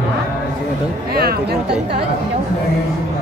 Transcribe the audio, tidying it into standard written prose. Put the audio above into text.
Ngân Tuấn tới cô chú chị. Tới cô chú.